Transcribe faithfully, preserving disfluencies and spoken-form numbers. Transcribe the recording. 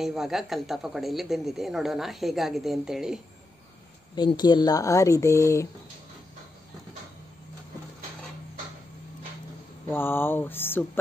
ಇವಾಗ ಕಲ್ತಾ ಪಕೋಡ ಇಲ್ಲಿ ಬೆಂದಿದೆ, ನೋಡೋಣ ಹೇಗಾಗಿದೆ ಅಂತೇಳಿ. ಬೆಂಕಿಯೆಲ್ಲ ಆರಿದೆ. Wow, super.